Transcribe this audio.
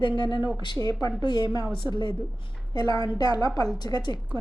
విధంగా నేను ఒక షేప్ అంటూ ఏమీ అవసరం లేదు, ఎలా అంటే అలా పల్చగా చెక్కుని.